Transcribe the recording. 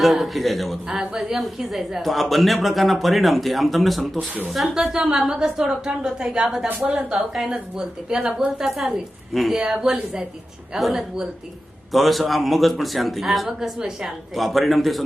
ઉપર ખીજાઈ જવાતું. હા, બસ એમ ખીજાઈ જાય. તો આ બંને પ્રકારના પરિણામથી આમ તમને સંતોષ કેવો છે? સંતોષ તો મારો મગજ થોડોક ઠંડો થઈ ગયો. આ બધા બોલે ને તો હવે કાંઈ નથી બોલતી. પેલા બોલતા હતા ને તે બોલી જતી હતી, હવે નથી બોલતી. તો હવે આ મગજ પણ શાંત થઈ ગયું છે. મગજમાં શાંત થઈ. તો આ પરિણામથી.